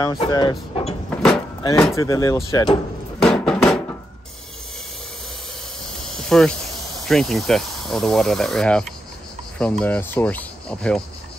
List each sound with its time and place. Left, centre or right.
0.0 s speech: centre
1.1 s vehicle: centre
2.0 s speech: centre
3.2 s a sound: centre
6.0 s insect: centre
7.1 s speech: centre